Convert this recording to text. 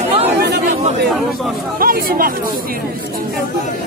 Hamısı vaxt istəyir.